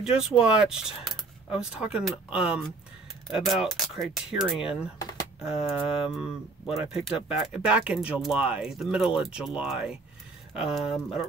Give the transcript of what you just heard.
Just watched, I was talking about Criterion, what I picked up back in July, the middle of July. I don't